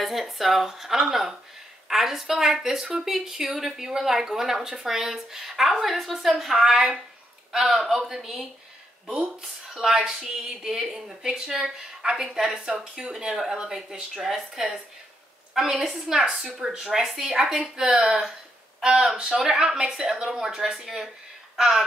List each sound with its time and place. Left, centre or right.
0.0 s speech: centre
19.3 s speech: centre